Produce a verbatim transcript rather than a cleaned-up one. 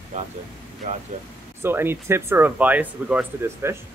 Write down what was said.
Gotcha, gotcha. So any tips or advice in regards to this fish?